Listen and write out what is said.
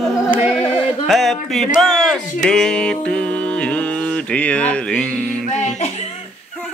Happy birthday to you, dear Rinki.